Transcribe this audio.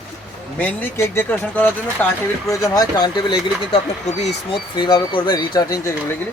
Mainly cake decoration করার জন্য turn table প্রয়োজন হয়। টার্ন টেবিল এগুলি কিন্তু আপনি খুবই স্মুথ ফ্রিভাবে করবে, রিচার্জিং যেগুলো এগুলি।